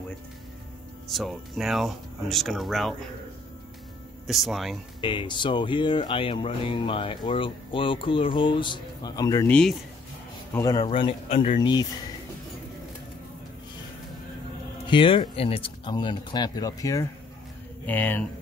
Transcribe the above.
With. So now I'm just gonna route this line. Okay, so here I am running my oil cooler hose underneath. I'm gonna run it underneath here, and I'm gonna clamp it up here, and